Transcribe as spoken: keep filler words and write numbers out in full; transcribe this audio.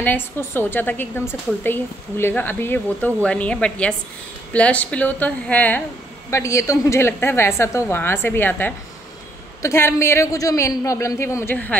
मैंने इसको सोचा था कि एकदम से खुलते ही फूलेगा, अभी ये वो तो हुआ नहीं है, but yes plush pillow तो है, बट ये तो मुझे लगता है वैसा तो वहाँ से भी आता है। तो खैर मेरे को जो मेन प्रॉब्लम थी वो मुझे।